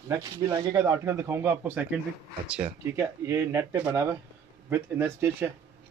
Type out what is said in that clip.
Next भी लहंगे का आर्टिकल दिखाऊंगा आपको सेकंड भी। अच्छा। ठीक है, ये नेट पे बना हुआ है, with inner stitch है।